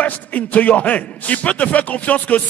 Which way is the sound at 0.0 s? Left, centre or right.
Left.